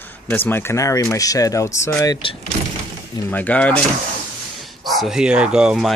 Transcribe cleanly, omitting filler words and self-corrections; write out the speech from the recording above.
That's my canary, my shed outside in my garden. So here I go my